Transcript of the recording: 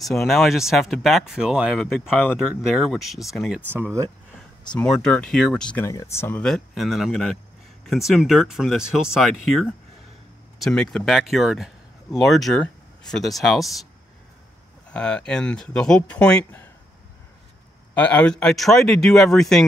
So now I just have to backfill. I have a big pile of dirt there, which is going to get some of it. Some more dirt here, which is going to get some of it. And then I'm going to consume dirt from this hillside here to make the backyard larger for this house. And the whole point, I tried to do everything.